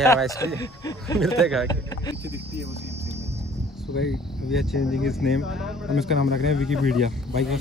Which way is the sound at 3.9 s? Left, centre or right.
Left.